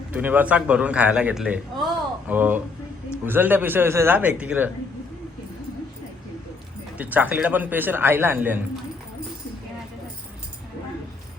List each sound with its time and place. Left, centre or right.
0.1 s a man's voice: centre
6.9 s a man's voice: centre